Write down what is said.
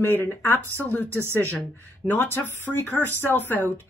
Made an absolute decision not to freak herself out.